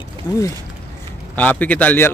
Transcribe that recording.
Wih. Tapi kita lihat.